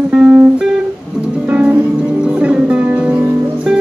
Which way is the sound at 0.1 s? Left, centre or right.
Centre.